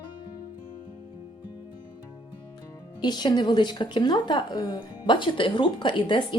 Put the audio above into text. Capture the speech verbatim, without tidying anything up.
І ще невеличка кімната, бачите, грубка іде з